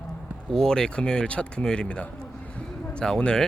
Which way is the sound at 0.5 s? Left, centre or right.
Centre.